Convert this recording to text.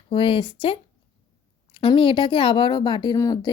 হয়ে এসছে। আমি এটাকে আবারও বাটির মধ্যে।